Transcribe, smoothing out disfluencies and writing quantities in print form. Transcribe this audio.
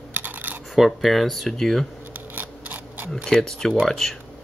For parents to do and kids to watch.